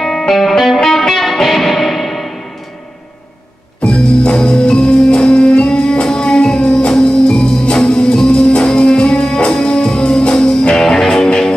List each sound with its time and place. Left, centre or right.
0.3 s music: centre
3.8 s music: left
10.8 s music: centre